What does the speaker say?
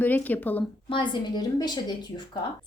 Börek yapalım. Malzemelerim 5 adet yufka,